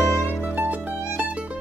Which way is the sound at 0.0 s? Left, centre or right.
Left.